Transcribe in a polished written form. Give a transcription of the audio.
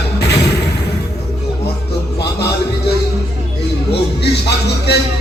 মর্ত পাতাল বিজয়ী এই মহিষাসুরকে।